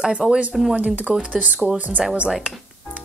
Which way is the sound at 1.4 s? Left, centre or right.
Right.